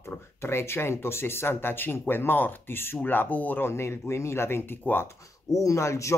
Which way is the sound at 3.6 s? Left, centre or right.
Left.